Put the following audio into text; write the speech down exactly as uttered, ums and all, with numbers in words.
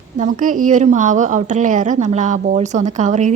നമുക്ക് ഈ ഒരു മാവ് ഔട്ടർ ലെയർ നമ്മൾ ആ ബോൾസ് ഒന്ന് കവർ ചെയ്ത്.